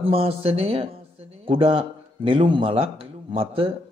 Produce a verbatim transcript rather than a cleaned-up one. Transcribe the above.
පද්මාසනය කුඩා නෙළුම් මලක් මත.